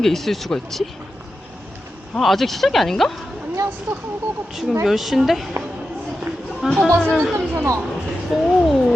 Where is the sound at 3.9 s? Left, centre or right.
Right.